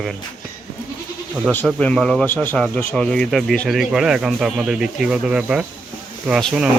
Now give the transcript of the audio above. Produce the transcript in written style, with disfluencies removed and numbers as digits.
তো দর্শক, প্রেম ভালোবাসা, সাহায্য সহযোগিতা, বিয়ে শাদী করা একান্ত আপনাদের ব্যক্তিগত ব্যাপার। তো আসুন।